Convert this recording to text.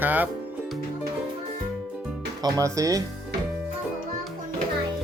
ครับ เข้ามาสิ เพราะว่าคนไทย